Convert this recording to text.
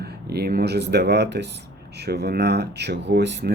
Їй може здаватись, що вона чогось не